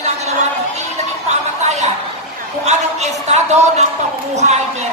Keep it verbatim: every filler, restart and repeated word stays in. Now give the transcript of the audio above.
Ginagawa ng hindi naging pamantayan kung anong estado ng pamumuhay meron.